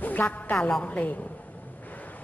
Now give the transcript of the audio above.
รักการร้องเพลง